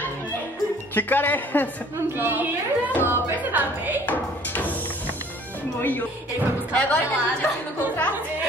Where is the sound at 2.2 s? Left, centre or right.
Right.